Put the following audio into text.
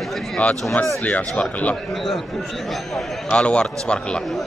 هانتوما السليعه تبارك الله، ها الورد تبارك الله.